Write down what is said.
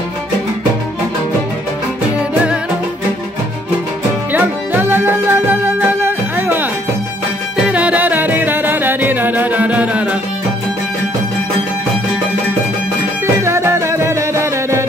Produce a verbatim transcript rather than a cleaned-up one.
يلا لا لا لا لا لا لا لا، أيوه.